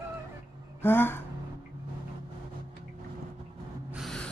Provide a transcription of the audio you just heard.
Huh?